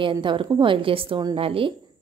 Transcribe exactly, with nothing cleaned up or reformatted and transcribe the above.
అయ్యేంత వరకు బాయిల్ చేస్తూ ఉండాలి.